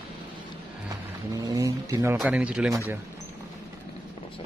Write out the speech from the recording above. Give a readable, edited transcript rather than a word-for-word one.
Nah, ini dinolkan ini judulnya, Mas, ya. Proses.